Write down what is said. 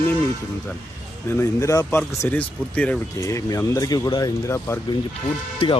మీకు చూపించాలి. నేను ఇందిరా పార్క్ సిరీస్ పూర్తి అయ్యేటప్పటికి మీ అందరికీ కూడా ఇందిరా పార్క్ గురించి పూర్తిగా.